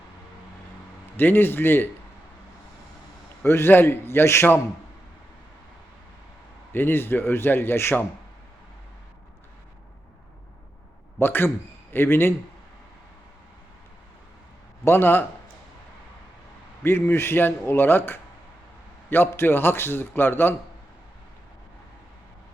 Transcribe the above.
Denizli Özel Yaşam, Denizli Özel Yaşam Bakım Evi'nin bana bir müzisyen olarak yaptığı haksızlıklardan.